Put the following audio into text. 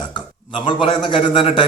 നമ്മൾ പറയുന്ന കാര്യം തന്നെ.